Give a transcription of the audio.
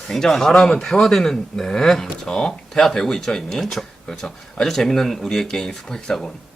굉장한 사람은 태화되는, 네. 그렇죠. 태화되고 있죠, 이미. 그렇죠. 그렇죠. 아주 재밌는 우리의 게임 슈퍼 헥사곤.